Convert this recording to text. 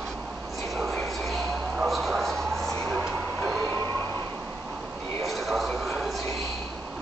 47 aus Gleis 7B. Die erste Klasse befindet sich.